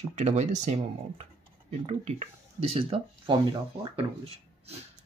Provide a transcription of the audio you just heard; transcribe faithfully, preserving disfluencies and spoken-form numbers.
Shifted by the same amount into T two. This is the formula for convolution.